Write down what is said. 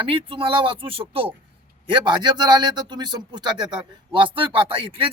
आम्ही तुम्हाला वाचू शकतो. हे भाजप जर आले तर तुम्ही संपुष्टात येतात. वास्तविक पाहता इथले.